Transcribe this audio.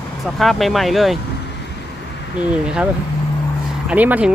สภาพใหม่ ๆ เลย นี่นะครับ อันนี้มาถึง